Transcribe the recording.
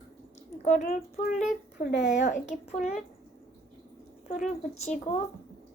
이거를 플립을 해요. 이렇게 풀을 붙이고.